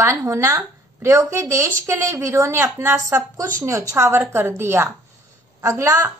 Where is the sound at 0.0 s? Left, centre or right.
Right.